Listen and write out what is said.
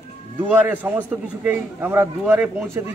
দুয়ারে সমস্ত কিছুকেই আমরা দুয়ারে পৌঁছে দিচ্ছি।